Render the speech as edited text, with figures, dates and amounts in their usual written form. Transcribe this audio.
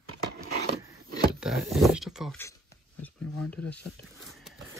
So that is the box. Let's move on to the set.